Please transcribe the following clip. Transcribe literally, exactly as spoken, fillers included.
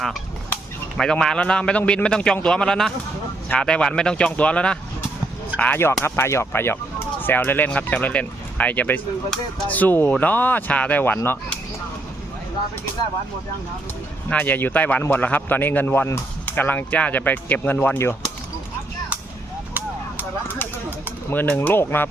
อ้าว ไม่ต้องมาแล้วนะไม่ต้องบินไม่ต้องจองตั๋วมาแล้วนะ ชาวไต้หวันไม่ต้องจองตั๋วแล้วนะ ป๋าหยอกครับป๋าหยอกป๋าหยอกแซวเล่นๆครับแซวเล่นๆใครจะไป สู้เนาะชาวไต้หวันเนาะ น่าจะอยู่ไต้หวันหมดแล้วครับ ตอนนี้เงินวอนกำลังจ้าจะไปเก็บเงินวอนอยู่ มือหนึ่งโลกนะครับ